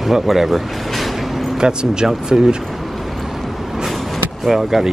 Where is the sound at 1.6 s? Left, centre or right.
Centre.